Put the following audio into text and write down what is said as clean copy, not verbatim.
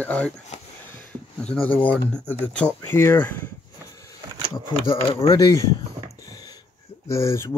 Out. There's another one at the top here. I pulled that out already. There's